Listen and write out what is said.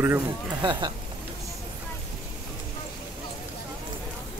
Көргөнмүн.